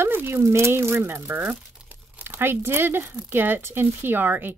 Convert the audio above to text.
Some of you may remember I did get in PR a